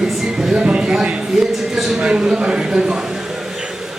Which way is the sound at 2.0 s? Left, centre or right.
Centre.